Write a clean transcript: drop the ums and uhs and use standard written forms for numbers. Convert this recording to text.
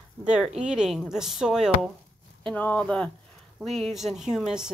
They're eating the soil and all the leaves and humus.